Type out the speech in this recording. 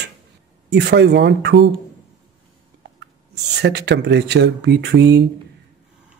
If I want to set temperature between